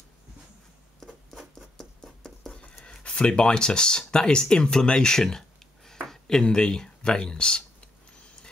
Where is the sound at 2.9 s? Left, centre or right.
Left.